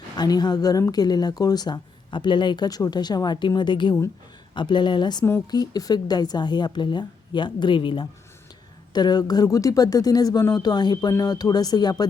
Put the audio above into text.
आणि हा गरम केलेला कोळसा आपल्याला एका छोट्याशा वाटीमध्ये घेऊन आपल्याला याला स्मोकी इफेक्ट द्यायचा आहे आपल्याला या ग्रेव्हीला. तर घरगुती पद्धतीनेच बनवतो आहे, पण थोडंसं या.